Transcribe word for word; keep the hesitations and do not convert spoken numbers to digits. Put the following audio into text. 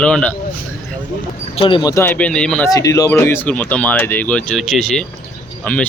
నల్గొండ. చూడండి, మొత్తం అయిపోయింది. మన సిటీ లోపలికి తీసుకుని మొత్తం మాల్ అయితే ఇగో వచ్చేసి అమ్మేసి.